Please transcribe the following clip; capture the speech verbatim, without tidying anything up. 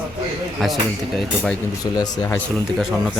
হাইসলন থেকে। এই তো ভাই কিন্তু চলে আসছে হাইসলন থেকে স্বর্ণ।